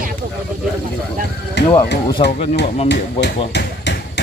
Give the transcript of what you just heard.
Nyo wak usahokan nyo wak maambiak buah ko.